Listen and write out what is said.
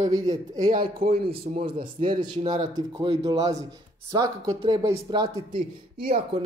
Vidjeti, AI coini su možda sljedeći narativ koji dolazi. Svakako treba ispratiti, iako